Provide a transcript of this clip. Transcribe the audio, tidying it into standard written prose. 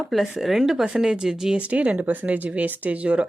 Plus 2% GST, 2% wastage வரும்.